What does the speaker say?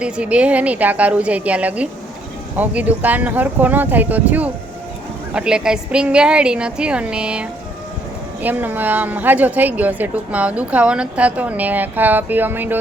બે નહીં ટાંકા રૂજાય ત્યાં લગી. હું કીધું કાન હરખો ન થાય તો થયું, એટલે કાંઈ સ્પ્રિંગ બેહાડી નથી અને એમનો આમ હાજો થઈ ગયો છે ટૂંકમાં, દુખાવો નથી થતો ને ખાવા પીવા માંડ્યો.